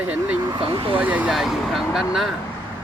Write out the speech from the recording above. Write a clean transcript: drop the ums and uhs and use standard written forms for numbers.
เห็นลิงสองตัวใหญ่ ๆ อยู่ทางด้านหน้า